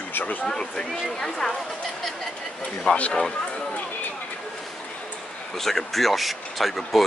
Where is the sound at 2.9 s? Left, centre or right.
Left.